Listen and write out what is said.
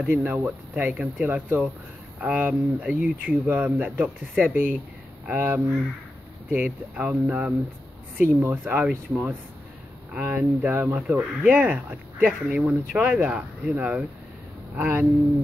I didn't know what to take until I saw a YouTube that Dr. Sebi did on sea moss, Irish moss, and I thought, yeah, I definitely want to try that, you know. And